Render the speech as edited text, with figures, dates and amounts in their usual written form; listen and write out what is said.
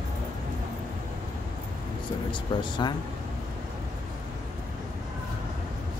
It's the express sign.